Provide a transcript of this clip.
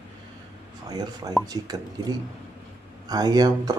Fire Flying Chicken. Jadi ayam.